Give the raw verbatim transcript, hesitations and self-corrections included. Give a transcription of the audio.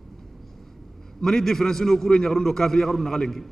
Mani différence no kure ñaxarun do kafiri yaxarun naxa lenki.